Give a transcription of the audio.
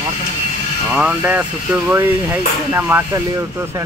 ᱚᱸᱰᱮ ᱥᱩᱛᱟᱹ ᱜᱚᱭᱤᱧ ᱦᱮᱡ ᱠᱟᱱᱟ ᱢᱟ ᱠᱟᱹᱞᱤ ᱚᱴᱳ᱾